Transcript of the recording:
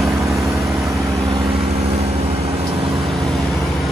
(no speech)